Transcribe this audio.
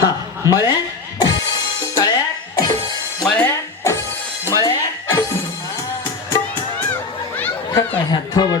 हा, मळ्यात तळ्यात मळ्यात मळ्यात. ह्या काय ह्या थोबड.